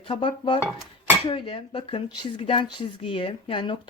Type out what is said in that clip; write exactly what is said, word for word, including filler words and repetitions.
Tabak var. Şöyle bakın, çizgiden çizgiye, yani nokta.